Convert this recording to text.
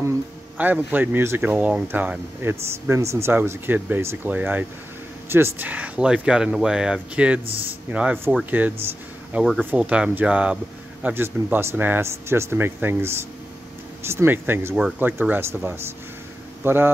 I haven't played music in a long time. It's been since I was a kid, basically. Life got in the way. I have kids, you know, I have 4 kids. I work a full-time job. I've just been busting ass just to make things work like the rest of us. But